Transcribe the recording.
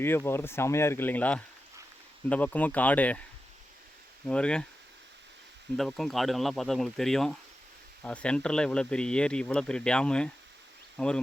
View பார்க்குறது செமையாக இருக்குது இல்லைங்களா? இந்த பக்கமும் காடு, இங்கே பாருங்க, இந்த பக்கம் காடு நல்லா பார்த்தா உங்களுக்கு தெரியும். சென்டரில் இவ்வளோ பெரிய ஏரி, இவ்வளோ பெரிய டேமு. அங்கே பாருங்க.